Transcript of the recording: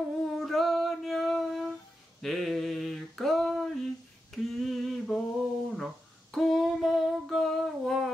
裏にゃでかい希望の雲が。